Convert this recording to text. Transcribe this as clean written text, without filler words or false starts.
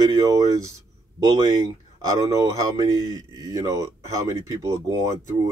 Video is bullying. I don't know how many people are going through.